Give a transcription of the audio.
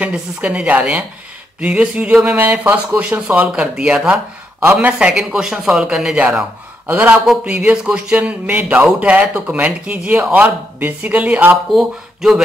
Discuss करने जा रहे हैं। प्रीवियस वीडियो में मैंने first question solve कर दिया था, अब मैं second question solve करने जा रहा हूं। अगर आपको प्रीवियस क्वेश्चन में डाउट है तो कमेंट कीजिए, और बेसिकली आपको जो